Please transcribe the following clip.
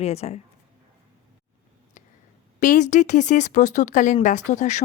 যায়। PhD thesis প্রস্তুতকালীন ব্যস্ততার।